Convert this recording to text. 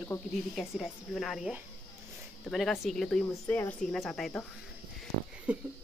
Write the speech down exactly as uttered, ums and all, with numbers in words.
को कि दीदी कैसी रेसिपी बना रही है, तो मैंने कहा सीख ले तू ही मुझसे अगर सीखना चाहता है तो।